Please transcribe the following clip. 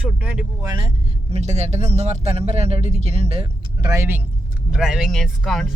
ഷൂട്ടിന് വേണ്ടി പോവാണ്. മിൽട്ടൻ ചേട്ടൻ ഒന്നും വർത്താനം പറയാണ്ട് അവിടെ ഇരിക്കുന്നുണ്ട്. Driving is.